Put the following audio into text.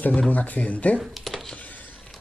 Tener un accidente.